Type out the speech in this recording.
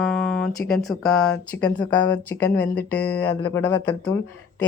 Chicken சுக்கா chicken வெந்துட்டு அதில் கூட வத்தல் தூள்.